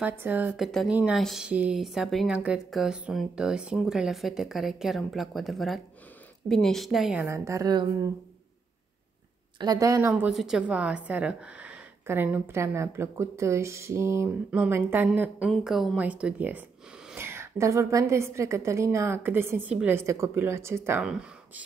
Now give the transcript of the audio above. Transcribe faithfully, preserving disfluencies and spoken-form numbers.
Față, Cătălina și Sabrina cred că sunt singurele fete care chiar îmi plac cu adevărat. Bine, și Diana, dar la Diana am văzut ceva aseară care nu prea mi-a plăcut și momentan încă o mai studiez. Dar vorbeam despre Cătălina, cât de sensibilă este copilul acesta.